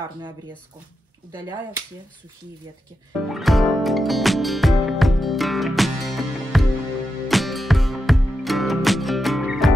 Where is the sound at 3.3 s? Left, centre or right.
Centre.